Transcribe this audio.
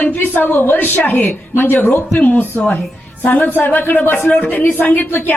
25वं वर्ष आहे, म्हणजे रौप्य महोत्सव आहे. सानप साहेबाकडे बसल्यावर त्यांनी सांगितलं की.